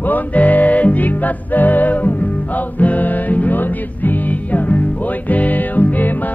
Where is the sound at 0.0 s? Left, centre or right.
Left.